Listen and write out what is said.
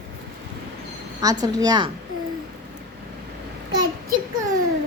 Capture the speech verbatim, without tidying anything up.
ஆ சொல்கிறியா? கச்சுக்கு.